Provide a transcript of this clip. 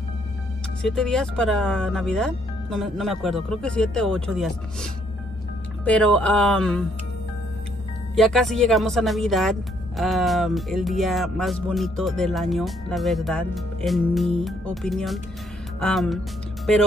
7 días para Navidad. No me acuerdo, creo que 7 o 8 días. Pero ya casi llegamos a Navidad, el día más bonito del año, la verdad, en mi opinión. Pero